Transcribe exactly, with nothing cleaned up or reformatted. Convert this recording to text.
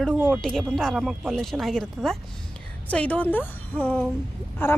ಹೂವು ಒಟ್ಟಿಗೆ ಬಂದರೆ ಆರಾಮಾಗಿ ಪಾಲಿನೇಷನ್ ಆಗಿರ್ತದೆ. ಸೊ ಇದೊಂದು ಆರಾಮ.